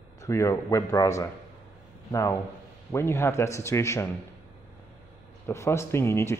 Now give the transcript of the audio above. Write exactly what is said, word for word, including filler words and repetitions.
through your web browser. Now, when you have that situation, the first thing you need to